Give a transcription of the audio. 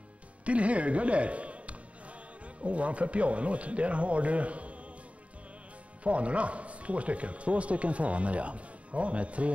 Till höger där, ovanför pianot, där har du fanorna, två stycken. Två stycken fanor, ja. Ja. Med tre